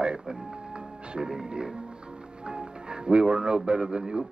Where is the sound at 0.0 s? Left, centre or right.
Right.